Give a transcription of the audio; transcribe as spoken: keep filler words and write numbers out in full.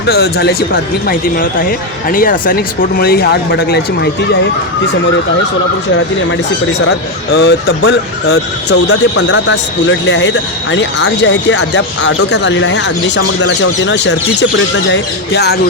झाल्याची प्राथमिक माहिती मिळत आहे आणि या रासायनिक स्फोटमुळे ही आग भडकल्याची माहिती जी आहे ती समोर येत आहे. सोलापूर शहरातील M I D C परिसरात अ, तब्बल चौदा ते पंधरा तास उलटले आहेत आणि आग जी आहे ती अद्याप आटोक्यात आलेली आहे. अग्निशामक दलाच्या वतीनं शर्थीचे प्रयत्न जे आहे ते आग.